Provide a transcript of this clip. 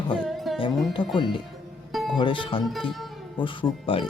হয় এমনটা করলে ঘরে শান্তি ও সুখ বাড়ে।